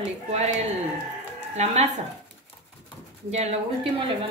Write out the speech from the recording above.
Licuar la masa. Ya lo último le vamos.